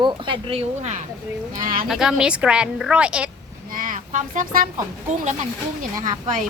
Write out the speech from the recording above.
แปดริ้วค่ะนะคะ แล้วก็มิสแกรนด์101 นะความแซ่บๆของกุ้งและมันกุ้งเนี่ยนะคะ ไป